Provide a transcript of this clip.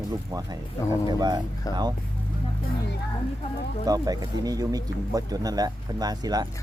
ลูบหัวให้นะครับแต่ว่า ครับ เอา ต่อไปก็สิมีอยู่มีกินบ่จนนั่นแหละเพิ่นว่าสิละ